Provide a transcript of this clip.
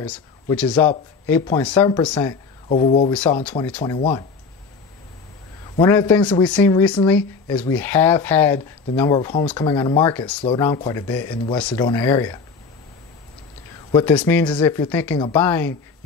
which is up 8.7% over what we saw in 2021. One of the things that we've seen recently is we have had the number of homes coming on the market slow down quite a bit in the West Sedona area. What this means is if you're thinking of buying,